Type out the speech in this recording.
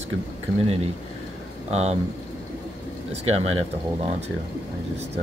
Community. This guy I might have to hold on to. I just.